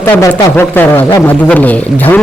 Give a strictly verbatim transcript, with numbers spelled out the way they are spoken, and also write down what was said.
ಬರ್ತಾ ಬರ್ತಾ ಹೋಗ್ತಾ ಇರುವಾಗ ಮಧ್ಯದಲ್ಲಿ.